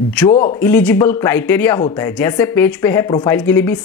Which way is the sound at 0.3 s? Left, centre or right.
Centre.